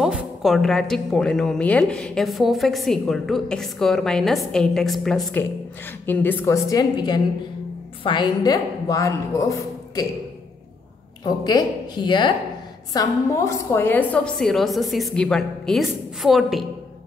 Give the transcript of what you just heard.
Of quadratic polynomial f of x equal to x square minus 8x plus k. In this question we can find the value of k. Okay, here sum of squares of zeros is given is 40.